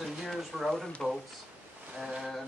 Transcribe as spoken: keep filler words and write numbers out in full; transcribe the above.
And years were out in boats, and.